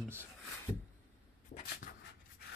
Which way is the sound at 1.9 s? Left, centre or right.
Left.